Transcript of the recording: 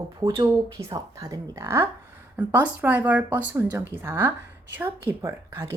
보조 비서 다 됩니다. Bus driver, 버스 운전기사, shopkeeper, 가게.